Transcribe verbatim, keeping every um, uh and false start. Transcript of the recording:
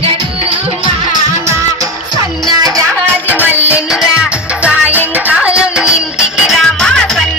మామ సన్నజాజి మల్లెనురా, సాయంకాలం ఇంటికి రామా. సన్న.